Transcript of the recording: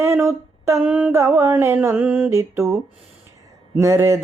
ತಂಗವಣೆ ನಂದಿತು ನೆರೆದ.